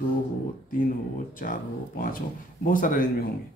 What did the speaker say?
2 हो, 3 हो, 4 हो, 5 हो, बहुत सारे रेंज में होंगे।